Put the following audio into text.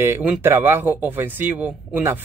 Un trabajo ofensivo, una